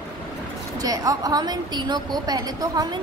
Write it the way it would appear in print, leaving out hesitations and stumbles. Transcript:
जय। अब हम इन तीनों को पहले तो हम इन